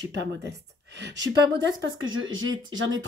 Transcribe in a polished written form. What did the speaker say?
Suis pas modeste. Je suis pas modeste parce que j'en ai